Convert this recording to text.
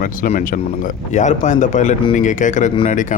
கமெண்ட்ஸில் மென்ஷன் பண்ணுங்கள். யாருப்பா இந்த பைலட்னு நீங்கள் கேட்குறதுக்கு முன்னாடி.